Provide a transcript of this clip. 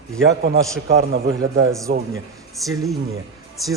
Як вона шикарно виглядає ззовні. Ці лінії, ці